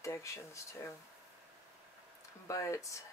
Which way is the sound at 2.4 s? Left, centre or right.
Left.